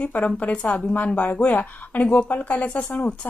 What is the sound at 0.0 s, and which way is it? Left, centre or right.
A woman's voice, left.